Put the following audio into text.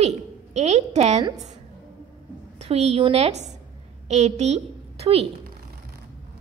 8 tens, 3 units, 83.